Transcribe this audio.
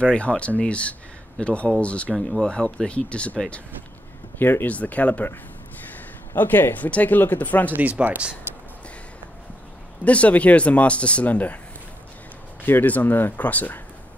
Very hot, and these little holes will help the heat dissipate. Here is the caliper. Okay, if we take a look at the front of these bikes, this over here is the master cylinder. Here it is on the Crosser.